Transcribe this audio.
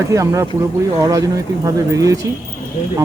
আমরা পুরোপুরি অরাজনৈতিকভাবে বেরিয়েছি।